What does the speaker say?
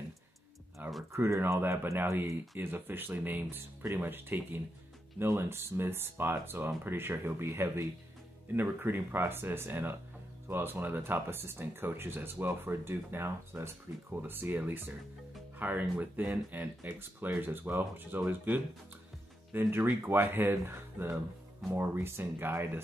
Recruiter and all that, but now he is officially named, pretty much taking Nolan Smith's spot, so I'm pretty sure he'll be heavy in the recruiting process and as well as one of the top assistant coaches as well for Duke now. So that's pretty cool to see. At least they're hiring within and ex-players as well, which is always good. Then Dariq Whitehead, the more recent guy to